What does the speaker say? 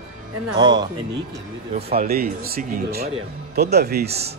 É Nike. Ó, É Nike? Meu Deus. Eu falei o seguinte, Glória. Toda vez.